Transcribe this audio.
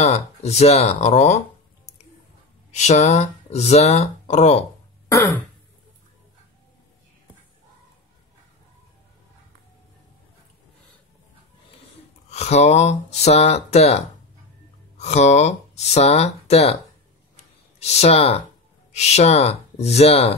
za, ro, sha, za, ro. Kha, sa, ta, kha, sa, ta. Sha, sha, za.